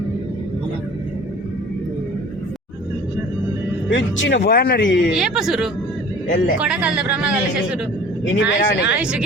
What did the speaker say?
ಹೆಚ್ಚಿನ ಭಯನರಿ. ಏಪ ಸುರು? ಎಲ್ಲೆ. ಕೊಡಕಲ್ದ ಬ್ರಹ್ಮಕಲಶ ಸುರು. ಇನಿ. ಆಯುಷ್.